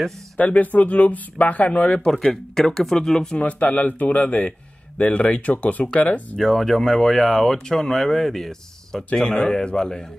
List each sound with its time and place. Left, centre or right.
0.4 s speech: left
1.7 s speech: left
2.5 s speech: centre
3.3 s speech: left
6.3 s speech: centre